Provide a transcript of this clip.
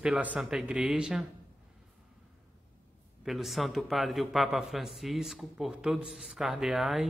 Pela Santa Igreja, pelo Santo Padre o Papa Francisco, por todos os cardeais.